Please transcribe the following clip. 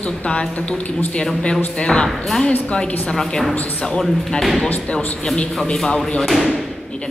Muistuttaa, että tutkimustiedon perusteella lähes kaikissa rakennuksissa on näitä kosteus- ja mikrobivaurioita niiden.